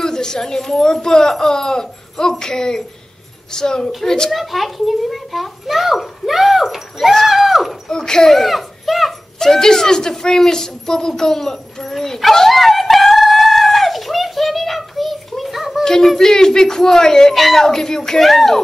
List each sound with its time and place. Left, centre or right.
0.0 s a woman's voice: left
4.3 s a child's voice: centre
7.2 s a sound: centre
7.9 s speech: left
8.4 s a sound: centre
9.4 s a woman's voice: centre
12.4 s a sound: centre
15.8 s a sound: centre
16.2 s a woman's voice: centre
17.3 s a child's voice: centre
17.6 s a woman's voice: centre
18.2 s a child's voice: centre